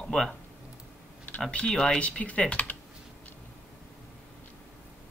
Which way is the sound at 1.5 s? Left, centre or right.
Centre.